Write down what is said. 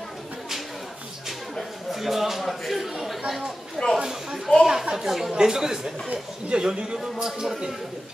次は連続ですね。じゃあ40秒分回してもらっていいですか。